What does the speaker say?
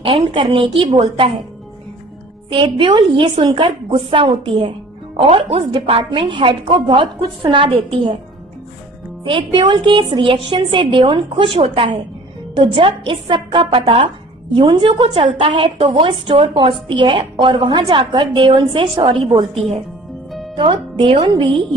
And करने की बोलता है। सेतब्योल ये सुनकर गुस्सा होती है और उस डिपार्टमेंट हेड को बहुत कुछ सुना देती है। सेतब्योल के इस रिएक्शन से देओन खुश होता है। तो जब इस सब का पता यूनजू को चलता है तो वो स्टोर पहुंचती है और वहां जाकर देओन से सॉरी बोलती है। तो देओन भी।